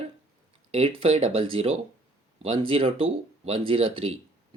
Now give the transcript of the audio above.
8500102103.